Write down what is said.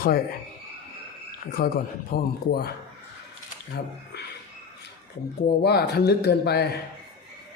ค่อยค่อยๆก่อน เพราะผมกลัว นะครับ ผมกลัวว่าถ้าลึกเกินไป